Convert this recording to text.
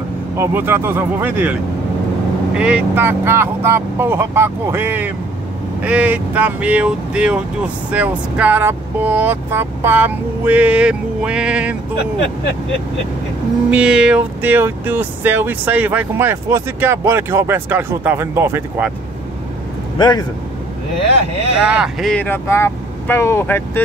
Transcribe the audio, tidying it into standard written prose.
Ó, o meu tratorzão, vou vender ele. Eita, carro da porra pra correr. Eita, meu Deus do céu, os caras botam pra moer, moendo. Meu Deus do céu, isso aí vai com mais força que a bola que Roberto Carlos chutava em 94. Né, Guiza? É. Carreira da porra, tu.